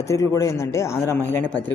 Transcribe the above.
పత్రికలు కూడా ఏంటంటే ఆంధ్ర మహిళ అనే పత్రిక.